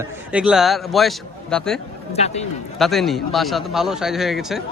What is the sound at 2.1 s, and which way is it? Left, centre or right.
Speech, centre.